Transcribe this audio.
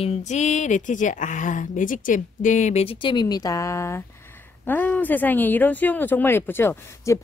레티지아, 아, 매직잼. 네, 매직잼입니다. 아유, 세상에. 이런 수영도 정말 예쁘죠? 이제.